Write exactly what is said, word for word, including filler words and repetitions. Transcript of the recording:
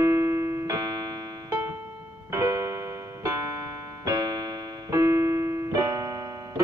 (no speech)